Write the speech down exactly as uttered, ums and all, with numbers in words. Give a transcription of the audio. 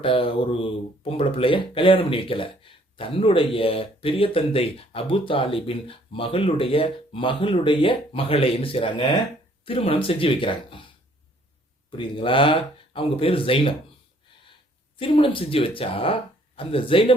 ஒரு பொம்பளை பிள்ளைய கல்யாணம் பண்ணி வைக்கல. தன்னுடைய பெரிய தந்தை அபு தாலிபின் மகளுடைய மகளுடைய மகளை என்ன செய்றாங்க? திருமணம் செஞ்சு வைக்கிறாங்க. புரியுதுங்களா? அவங்க பேர் ஜைனப். திருமணம் செஞ்சு வச்சா அந்த ஜைனப்.